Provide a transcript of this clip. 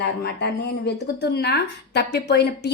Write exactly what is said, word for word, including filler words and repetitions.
అనమాట. నేను వెతుకుతున్న తప్పిపోయిన.